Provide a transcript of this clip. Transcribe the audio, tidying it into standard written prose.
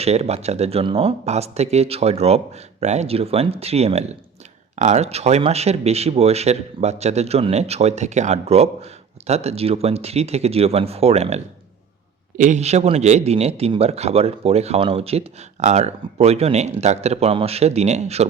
বাচ্চাদের জন্য 5 থেকে 6 ড্রপ, প্রায় 0.3 ml। আর 6 মাসের বেশি বয়সের বাচ্চাদের জন্য 6 থেকে 8 ড্রপ, অর্থাৎ 0.3 থেকে 0.4 ml। এই হিসাব অনুযায়ী দিনে 3বার খাবারের পরে খাওয়ানো উচিত। আর প্রয়োজনে ডাক্তারের পরামর্শে দিনে।